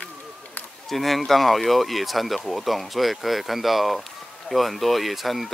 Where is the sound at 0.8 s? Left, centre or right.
Centre.